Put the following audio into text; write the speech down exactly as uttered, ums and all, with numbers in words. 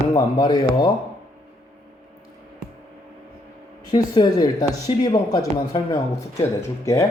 거 안 바래요. 필수 예제 일단 십이 번까지만 설명하고 숙제 내줄게.